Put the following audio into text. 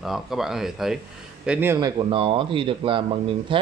Đó, các bạn có thể thấy cái niềng này của nó thì được làm bằng niềng thép.